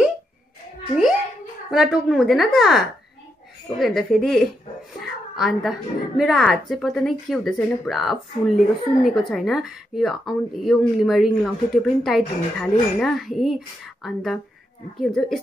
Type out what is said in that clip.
नि मलाई टोक्नु हुँदैन त, टोक्यो भने त फेरि। अन्त मेरो हात चाहिँ पत्ता नै के हुँदैछ होइन, पुरा फुल्लिएको सुन्निएको छ होइन। यो उङ्लीमा रिङ लाउँथ्यो, त्यो पनि टाइट हुन थाल्यो होइन। अन्त के भन्छ।